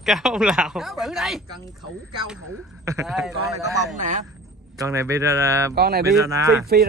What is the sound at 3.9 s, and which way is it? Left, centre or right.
Speech, right.